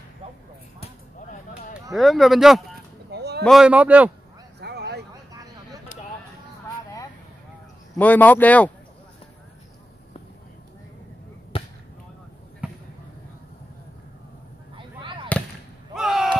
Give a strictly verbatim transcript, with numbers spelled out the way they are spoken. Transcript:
Điểm về Bình Dương mười một đều. mười một đều.